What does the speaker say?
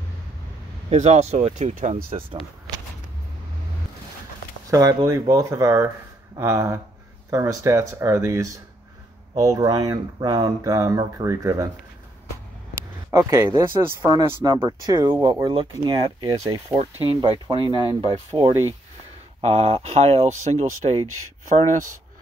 is also a 2-ton system. So I believe both of our thermostats are these old round mercury driven. Okay, this is furnace number 2. What we're looking at is a 14 by 29 by 40 Heil single stage furnace.